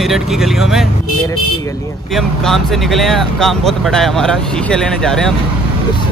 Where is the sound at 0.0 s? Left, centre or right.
Centre.